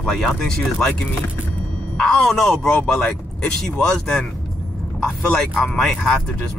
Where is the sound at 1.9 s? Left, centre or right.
Centre.